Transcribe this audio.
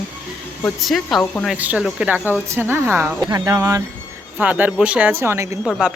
হচ্ছে, কাউ কোনো এক্সট্রা লোককে ডাকা হচ্ছে না। হ্যাঁ, ওখানটা আমার ফাদার বসে আছে, অনেকদিন পর বাপি।